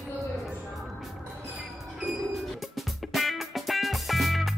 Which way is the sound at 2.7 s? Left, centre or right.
Centre.